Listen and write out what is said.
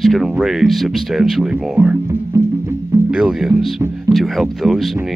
It's going to raise substantially more. Billions to help those in need.